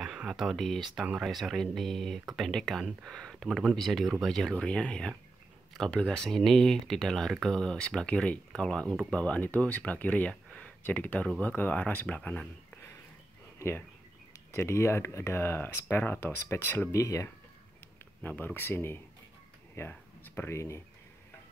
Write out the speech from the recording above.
Atau di stang riser ini kependekan, teman-teman bisa dirubah jalurnya ya. Kabel gas ini tidak lari ke sebelah kiri. Kalau untuk bawaan itu sebelah kiri ya. Jadi kita rubah ke arah sebelah kanan ya. Jadi ada spare atau space lebih ya. Nah, baru ke sini ya, seperti ini.